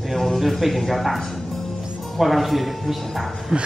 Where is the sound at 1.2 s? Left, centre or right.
Centre.